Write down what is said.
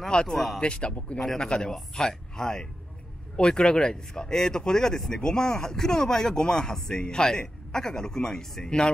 パーツでした、僕の中では。はい。はい。おいくらぐらいですか？これがですね、黒の場合が5万8000円で、赤が6万1000円。なる。